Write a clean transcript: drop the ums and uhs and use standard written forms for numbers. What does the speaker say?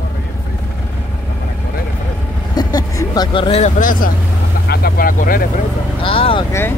Para correr es fresa. Para correr es fresa. Hasta para correr es fresa. Ah, ok.